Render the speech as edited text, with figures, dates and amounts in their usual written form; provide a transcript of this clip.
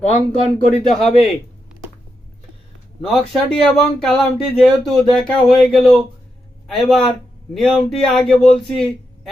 অঙ্কন করিতে হবে। নকশাটি এবং কালামটি যেহেতু দেখা হয়ে গেল, এবার নিয়মটি আগে বলছি।